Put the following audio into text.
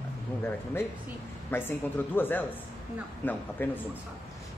Uma delas aqui no meio? Sim. Mas você encontrou duas delas? Não. Não, apenas uma. Só.